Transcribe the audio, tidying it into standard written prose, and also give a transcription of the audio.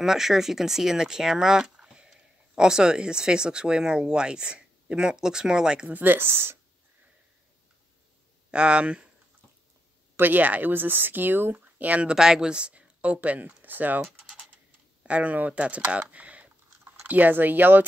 I'm not sure if you can see in the camera. Also, his face looks way more white. It looks more like this. But yeah, it was askew, and the bag was open, so I don't know what that's about. He has a yellow